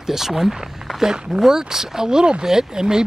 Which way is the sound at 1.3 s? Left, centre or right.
Right.